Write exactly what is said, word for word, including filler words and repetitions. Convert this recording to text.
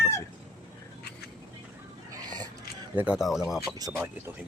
Kasi pinagkatao lang mga kapatid sa bahay ito. Hindi.